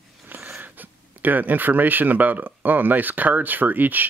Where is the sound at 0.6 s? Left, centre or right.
Right.